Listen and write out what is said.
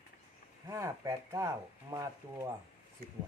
589 มาตัว10หน่วย